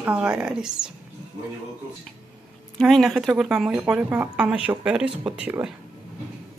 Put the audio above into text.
აღარ არის. აი ნახეთ როგორ გამოიყურება, ამაში უკვე არის ხუთივე.